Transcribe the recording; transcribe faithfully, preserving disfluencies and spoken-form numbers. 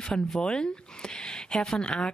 Van Wollen, Herr van.